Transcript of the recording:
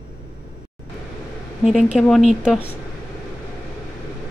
Miren qué bonitos.